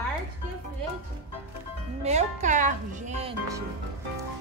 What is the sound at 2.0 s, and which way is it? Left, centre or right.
Speech, right.